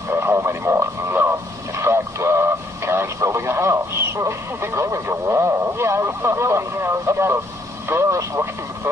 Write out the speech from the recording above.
At home anymore. No. In fact, Karen's building a house. It'd be great when you get walls. Yeah, really, you know, That's the barest looking